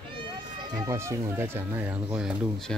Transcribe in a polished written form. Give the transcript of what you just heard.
难怪新闻在讲奈良公园路现。